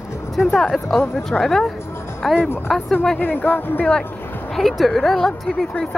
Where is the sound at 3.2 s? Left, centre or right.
Left.